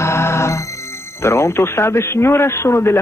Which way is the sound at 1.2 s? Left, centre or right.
Left.